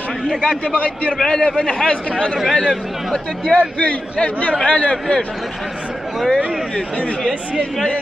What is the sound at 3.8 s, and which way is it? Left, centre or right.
A man's voice, left.